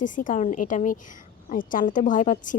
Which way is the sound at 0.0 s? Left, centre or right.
Left.